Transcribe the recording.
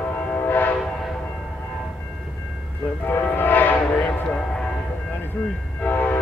11:35, got Amtrak 93.